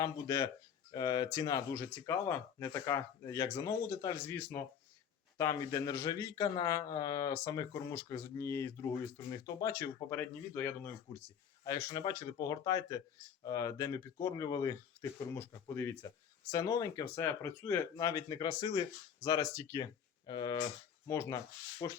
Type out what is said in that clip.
Там буде ціна дуже цікава, не така, як за нову деталь, звісно. Там іде нержавійка на самих кормушках з однієї і з другої сторони. Хто бачив попереднє відео, я думаю, в курсі. А якщо не бачили, погортайте, де ми підкормлювали в тих кормушках, подивіться. Все новеньке, все працює, навіть не красили. Зараз тільки можна.